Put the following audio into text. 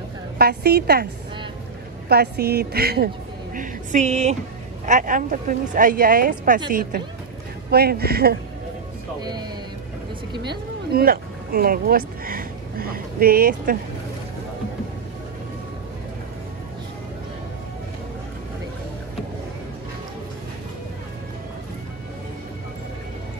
Pasitas. Pasitas. Sí. Allá es pasita. Bueno. Esse aqui mesmo? No, no gusta. De esta.